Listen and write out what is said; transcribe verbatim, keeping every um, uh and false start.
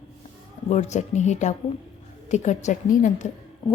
गोड चटणी ही टाकू, तिखट चटणी नंतर.